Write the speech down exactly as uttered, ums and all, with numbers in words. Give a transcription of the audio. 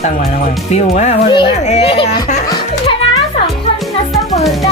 ตั้งไว้ตั้งไว้ฟิวว่าว่าชนะเอ๊ะ ชนะสองคนนะเสมอกัน